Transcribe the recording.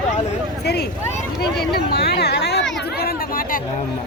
சரி, இவங்க என்ன மாடை அழகா பிடிச்சிருக்காங்க அந்த மாட்டை. ஆமாம்.